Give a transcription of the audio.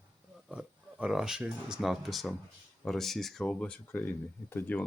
Раші з надписом "Російська область України". І тоді воно.